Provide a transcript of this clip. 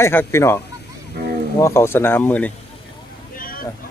คักพี่น้อง งัวเข้าสนามมื้อนี้